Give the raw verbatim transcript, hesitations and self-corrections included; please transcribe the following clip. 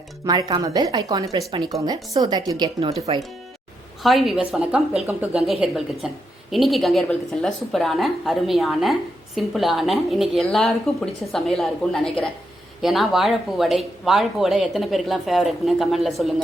மறக்காம பெல் ஐகானை பிரஸ் பண்ணிக்கோங்க so that you get notified. Hi viewers, வணக்கம். Welcome to Gangai Herbal Kitchen. இன்றைக்கி கங்கை ஹெர்பல் கிச்சனில் சூப்பரான, அருமையான, சிம்பிளான, இன்றைக்கி எல்லாருக்கும் பிடிச்ச சமையலாக இருக்கும்னு நினைக்கிறேன். ஏன்னா வாழைப்பூ வடை. வாழைப்பூ வடை எத்தனை பேருக்குலாம் ஃபேவரட்னு கமெண்டில் சொல்லுங்கள்.